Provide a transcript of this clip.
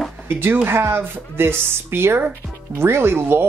We do have this spear, really long.